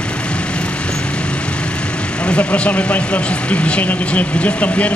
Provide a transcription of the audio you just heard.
A my zapraszamy Państwa wszystkich dzisiaj na godzinę 21.